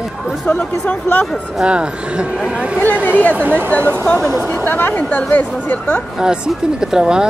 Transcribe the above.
Pero solo que son flojos. Ah. Ajá. ¿Qué le dirías a los jóvenes que trabajen tal vez, no es cierto? Ah, sí, tienen que trabajar.